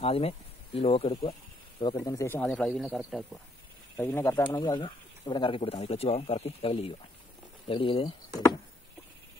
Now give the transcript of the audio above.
ആദ്യമേ ഈ ലോക്ക് എടുക്കുക. ലോക്ക് എടുത്തതിന് ശേഷം ആദ്യം ഫ്ലൈ വീലിനെ കറക്റ്റ് ആക്കുക. ഫ്ലൈ വീലിനെ കറക്റ്റ് ആക്കണമെങ്കിൽ ആദ്യം ഇവിടെ കറക്കി കൊടുത്താൽ മതി. ക്ലച്ച് ഭാഗം കറക്കി ലെവൽ ചെയ്യുക. ലെവൽ ചെയ്ത്.